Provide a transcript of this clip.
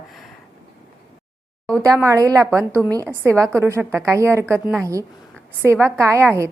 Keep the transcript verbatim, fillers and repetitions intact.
चौथ्या माळेला पण तुम्ही सेवा करू शकता, काही हरकत नाही. सेवा काय आहे?